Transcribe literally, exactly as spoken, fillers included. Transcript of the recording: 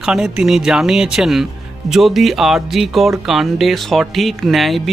এখানে তিনি জানিয়েছেন, যদি আরজিকর কাণ্ডে সঠিক ন্যায়।